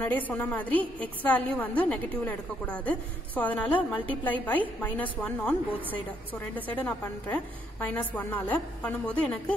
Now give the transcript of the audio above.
முன்னாடியே சொன்ன மாதிரி எக்ஸ் வேல்யூ வந்து நெகட்டிவ்ல எடுக்கக்கூடாது. ஸோ அதனால multiply by -1 on both side. So ரெண்டு சைடும் நான் பண்ணுறேன் -1ஆல பண்ணும்போது எனக்கு.